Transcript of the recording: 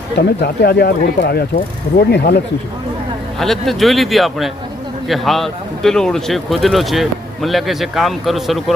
તમે જાતે આજે આ રોડ પર આવ્યા છો, રોડની હાલત શું છે? હાલત તો જોઈ લીધી આપણે કે હા, તૂટેલો રોડ છે, ખોદેલો છે. મને લાગે છે કામ કરો શરૂ કરો.